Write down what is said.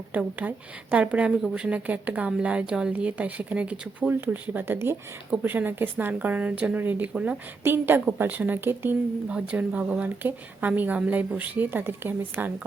উঠাই। তারপরে আমি গোপুসোনাকে একটা গামলায় জল দিয়ে তাই সেখানে কিছু ফুল তুলসী পাতা দিয়ে গোপুসোনাকে স্নান করানোর জন্য রেডি করলাম। তিনটা গোপাল সোনাকে, তিন জন ভগবানকে আমি গামলায় বসিয়ে তাদেরকে আমি স্নান।